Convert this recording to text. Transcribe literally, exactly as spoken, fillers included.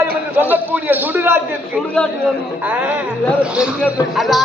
என்று சொல்லக்கூடிய சுடுகாட்டிற்கு சுடுகாட்டு வரணும். ஆ. இது வேற பெருமையா பேசி. அதான்.